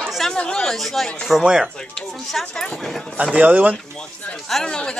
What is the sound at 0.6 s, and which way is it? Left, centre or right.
Speech, centre.